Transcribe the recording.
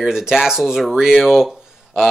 The tassels are real.